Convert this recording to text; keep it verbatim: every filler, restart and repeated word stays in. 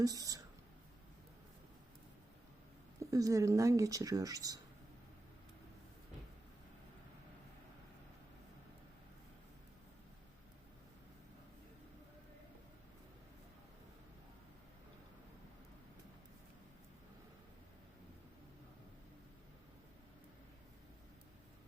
Üzerinden geçiriyoruz.